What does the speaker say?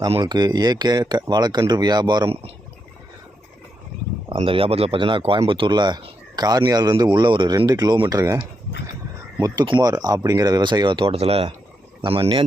நம்மளுக்கு ஏகே வாழைக்கன்று வியாபாரம். அந்த வியாபாரத்தில் பார்த்தீங்கன்னா கோயம்புத்தூரில் கார்னியாவிலேருந்து உள்ள ஒரு 2 கிலோமீட்டருங்க முத்துக்குமார் அப்படிங்கிற விவசாயியோட தோட்டத்தில் நம்ம.